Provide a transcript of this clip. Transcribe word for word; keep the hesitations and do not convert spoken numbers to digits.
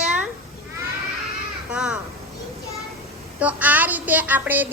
હા, તો આ રીતે આપણે.